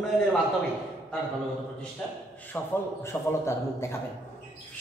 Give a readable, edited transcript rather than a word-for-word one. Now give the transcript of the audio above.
উন্নয়নের মাধ্যমে তার দলগত প্রচেষ্টা সফলতার মুখ দেখাবেন।